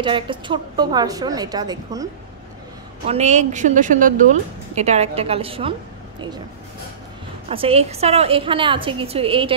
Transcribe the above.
এটার একটা ছোট্ট ভার্সন, এটা দেখুন অনেক সুন্দর সুন্দর দুল। এটার একটা কালেকশন এই যে। আচ্ছা, এছাড়াও এখানে আছে কিছু এই।